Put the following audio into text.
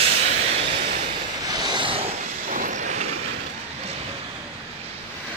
(no speech)